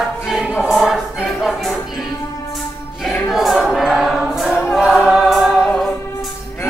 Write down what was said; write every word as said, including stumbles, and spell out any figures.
Jingle horse, pick up your feet. Jingle around the clock.